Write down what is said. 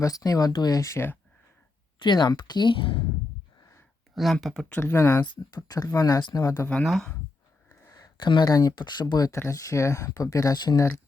Obecnie ładuje się dwie lampki. Lampa podczerwona jest naładowana. Kamera nie potrzebuje teraz się pobierać energii.